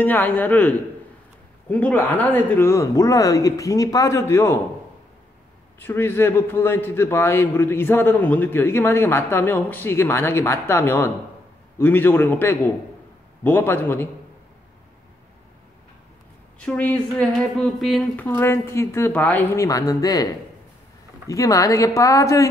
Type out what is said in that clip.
아니냐를 공부를 안 한 애들은 몰라요. 이게 been이 빠져도요. Trees have planted by him 그래도 이상하다는 걸 못 느껴요. 이게 만약에 맞다면, 혹시 이게 만약에 맞다면 의미적으로 이런 거 빼고 뭐가 빠진 거니? Trees have been planted by him이 맞는데 이게 만약에 빠져.